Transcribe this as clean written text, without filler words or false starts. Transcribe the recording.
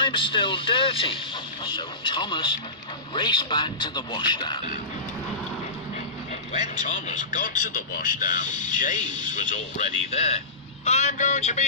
I'm still dirty. So Thomas raced back to the washdown. When Thomas got to the washdown, James was already there. I'm going to be